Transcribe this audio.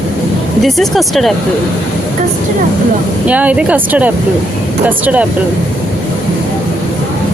This is custard apple. Custard apple. Yeah, ఇది custard apple, custard apple.